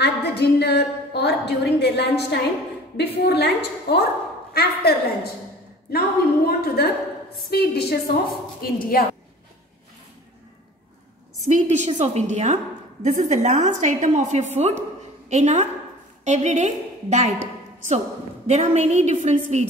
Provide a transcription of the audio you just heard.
At the dinner or during their lunch time, before lunch or after lunch. Now we move on to the sweet dishes of India. Sweet dishes of India. This is the last item of your food in our everyday diet. So there are many different sweet